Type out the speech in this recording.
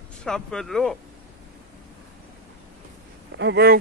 Let's have a look. I will.